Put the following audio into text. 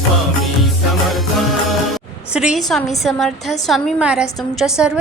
Shri Swami Samarth. Swami Maharaj तुमच्या सर्व.